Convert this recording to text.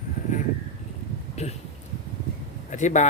อธิบาย